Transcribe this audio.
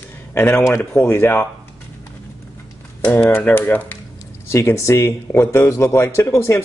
And then I wanted to pull these out. And there we go. So you can see what those look like. Typical Samsung.